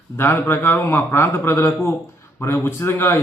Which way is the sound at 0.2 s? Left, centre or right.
Left.